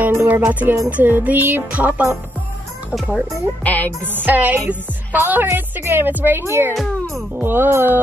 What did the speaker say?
And we're about to get into the pop-up apartment. Eggs. Eggs. Follow her Instagram, it's right here. Whoa.